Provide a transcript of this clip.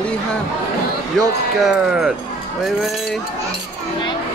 Lihat yogurt, Weiwei.